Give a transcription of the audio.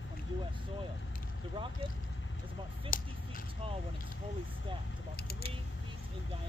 From U.S. soil. The rocket is about 50 feet tall when it's fully stacked, about 3 feet in diameter.